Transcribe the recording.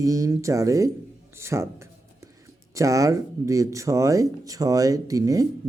3 4 7, 4 2 6, 6 3।